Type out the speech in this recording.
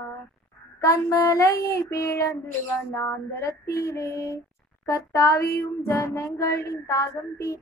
கன்மலையை பிளந்து வனாந்தரத்திலே கர்த்தாவே உம் ஜனங்களின் தாகம்.